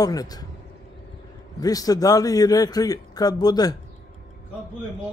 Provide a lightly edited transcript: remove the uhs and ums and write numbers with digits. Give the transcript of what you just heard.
Pomognete. Vi ste dali i rekli kad bude. Kad bude.